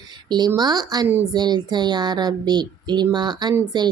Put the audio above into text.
ലിമാ അൻസൽത യാ റബ്ബി, ലിമാ അൻസൽ.